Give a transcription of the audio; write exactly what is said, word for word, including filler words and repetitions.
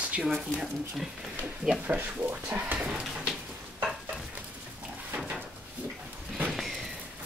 Stew, I can get them some Yep. fresh water.